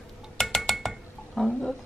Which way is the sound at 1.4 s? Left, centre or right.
Centre.